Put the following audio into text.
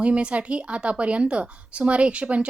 मोहिमेसाठी आतापर्यंत सुमारे 145.